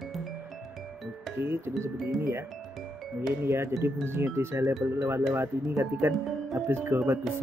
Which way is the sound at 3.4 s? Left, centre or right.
Right.